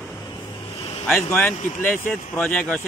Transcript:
आयज गोंयांत कितलेशेच प्रोजेक्ट अशे.